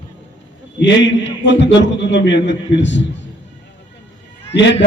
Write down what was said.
ఏ ఇంటి కొంత దొరుకుతుందో మీ అందరికి తెలుసు. ఏ.